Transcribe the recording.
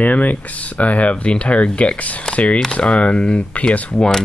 Dynamics, I have the entire Gex series on PS1.